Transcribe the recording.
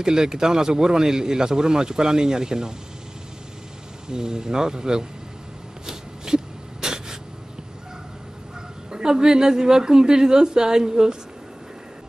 Que le quitaron la Suburban y la Suburban machucó a la niña. Dije, no. Y no, luego. Apenas iba a cumplir 2 años.